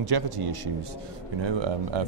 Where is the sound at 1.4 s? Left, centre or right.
Right.